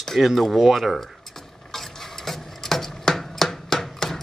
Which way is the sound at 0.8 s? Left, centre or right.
Centre.